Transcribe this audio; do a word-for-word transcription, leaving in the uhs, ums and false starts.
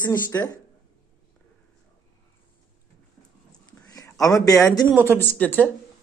İşte. Ama beğendin mi motobisikleti?